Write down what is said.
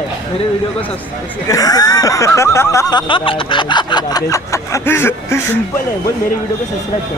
मेरे वीडियो को सिंपल है, बोल मेरे वीडियो को सब्सक्राइब करो।